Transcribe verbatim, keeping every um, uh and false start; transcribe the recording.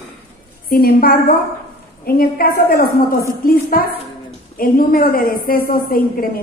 Sin embargo, en el caso de los motociclistas, el número de decesos se incrementó.